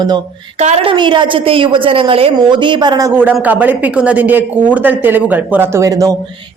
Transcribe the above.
കാരണം ഈ രാജ്യത്തെ യുവജനങ്ങളെ മോദി ഭരണകൂടം കബളിപ്പിക്കുന്നതിന്റെ കൂടുതൽ തെളിവുകൾ പുറത്തുവരുന്നു.